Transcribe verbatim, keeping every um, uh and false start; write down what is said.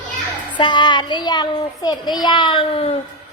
สะอาดหรือยัง เสร็จหรือยัง